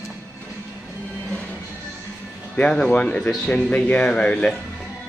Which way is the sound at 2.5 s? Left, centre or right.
Centre.